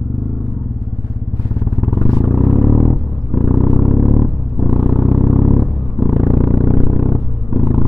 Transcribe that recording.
(no speech)